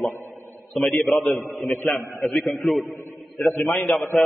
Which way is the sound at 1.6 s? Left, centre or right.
Left.